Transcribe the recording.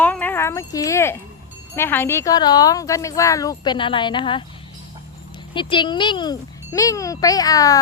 องนะคะ เมื่อกี้ แม่หางดีก็ร้องก็นึกว่าลูกเป็นอะไรนะคะ ที่จริงมิ่งมิ่งไป